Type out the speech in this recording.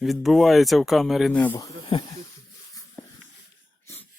Відбивається в камері небо.